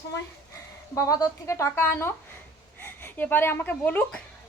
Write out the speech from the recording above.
সময় বাবাদের থেকে টাকা আনো, এবারে আমাকে বলুক।